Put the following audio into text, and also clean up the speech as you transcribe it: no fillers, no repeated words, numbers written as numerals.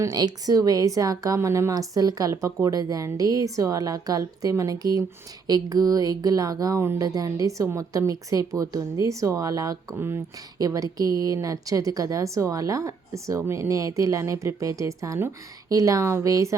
Eggs వేసాక మనం అస్సలు కలపకూడదండి. సో అలా కలిపితే మనకి ఎగ్ లాగా ఉండదండి. సో మొత్తం మిక్స్ అయిపోతుంది. సో అలా ఎవరికి నచ్చదు కదా. సో అలా నేనైతే ఇలానే ప్రిపేర్ చేస్తాను. ఇలా వేసా.